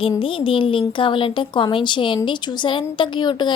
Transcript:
దీని లింక్ కావాలంటే కామెంట్ చేయండి. చూసారు ఎంత క్యూట్గా.